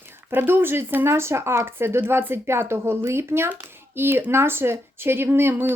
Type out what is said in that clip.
Продовжується наша акція до 25 липня, і наше чарівне мило.